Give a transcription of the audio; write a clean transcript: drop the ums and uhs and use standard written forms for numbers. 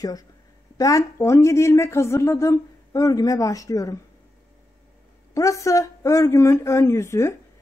Ben 17 ilmek hazırladım. Örgüme başlıyorum. Burası örgümün ön yüzü.